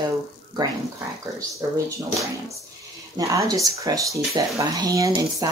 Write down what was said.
Graham crackers, original Grahams. Now I just crush these up by hand and